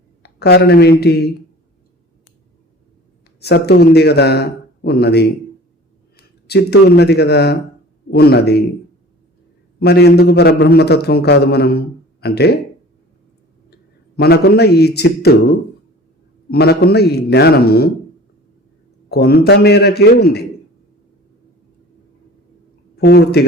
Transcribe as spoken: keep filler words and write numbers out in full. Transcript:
కారణం ఏంటి? సత్తు ఉంది కదా, ఉన్నది. చిత్తు ఉన్నది కదా, ఉన్నది. మరి ఎందుకు పరబ్రహ్మతత్వం కాదు మనం అంటే, మనకున్న ఈ చిత్తు, మనకున్న ఈ జ్ఞానము కొంతమేరకే ఉంది, పూర్తిగా.